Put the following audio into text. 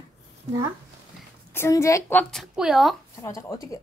자, 현재 꽉 찼고요. 잠깐, 잠깐, 어떻게.